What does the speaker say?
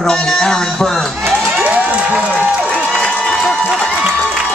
And only Aaron Burr.